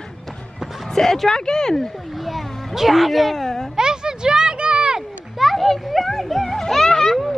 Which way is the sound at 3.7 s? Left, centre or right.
Centre.